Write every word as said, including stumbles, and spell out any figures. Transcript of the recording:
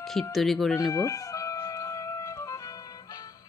ক্ষীর তৈরি করে নেব।